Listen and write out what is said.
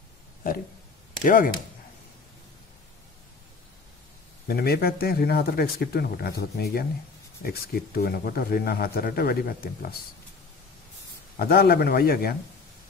හරි. ඒ වගේම මෙන්න මේ පැත්තෙන් ඍණ 4ට x කිට්ටු වෙනකොට, නැතහොත් මේ කියන්නේ x කිට්ටු වෙනකොට ඍණ 4ට වැඩි පැත්තෙන් ප්ලස්. අදාළ ලැබෙන y අගයන්.